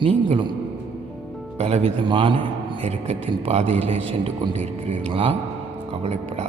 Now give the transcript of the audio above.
நீங்களும் பலவிதமான நெருக்கத்தின் பாதையிலே சென்று கொண்டிருக்கிறீர்களா? கவலைப்படாத.